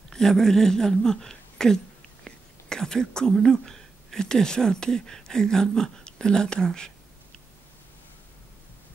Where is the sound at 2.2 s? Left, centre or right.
Centre.